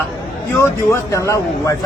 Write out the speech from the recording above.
तो दिवस त्यांना उगवायचा.